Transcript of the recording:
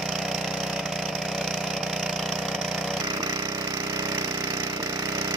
(no speech)